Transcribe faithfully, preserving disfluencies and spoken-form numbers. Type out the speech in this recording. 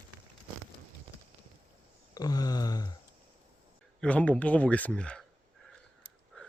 와, 이거 한번 먹어보겠습니다.